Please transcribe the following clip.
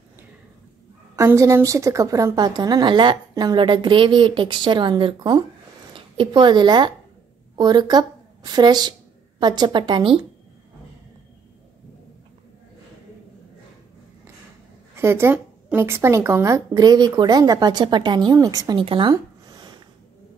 5 நிமிஷத்துக்கு அப்புறம் பார்த்தோன்னா நல்லா நம்மளோட கிரேவி டெக்ஸ்சர் வந்திருக்கும். இப்போது அதில் 1 கப் ஃப்ரெஷ் பச்சை பட்டாணி சேர்த்து மிக்ஸ் பண்ணிக்கோங்க. கிரேவி கூட இந்த பச்சை பட்டாணியும் மிக்ஸ் பண்ணிக்கலாம்.